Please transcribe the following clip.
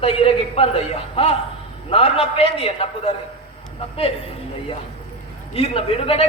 ಇರಗಿಕ್ ಬಂದಯ್ಯ. ನಾರ್ನಪ್ಪೇಂದಿ ಎನ್ನಪ್ಪುದರೆ. ನಪ್ಪೆ. ಅಂದಯ್ಯ, ಈರ್ನ ಬಿಡುಗಡೆ.